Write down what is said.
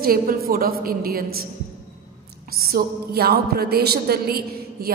Staple food of Indians. So ಯಾವ ಪ್ರದೇಶದಲ್ಲಿ.